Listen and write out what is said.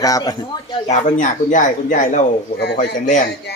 ครับ กราบปัญญาคุณยาย คุณยายเราก็บ่ค่อยแข็งแรง